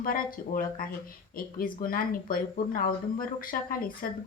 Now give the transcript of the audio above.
औदुंबराची ओळख आहे. 21 गुणांनी परिपूर्ण औदुंबर वृक्षाखाली.